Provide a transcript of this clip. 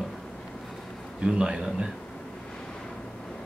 อยู่ไหนแล้วนะ